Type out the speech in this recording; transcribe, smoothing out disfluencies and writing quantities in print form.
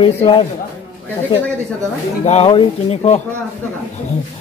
চোৱা গাহৰি 300।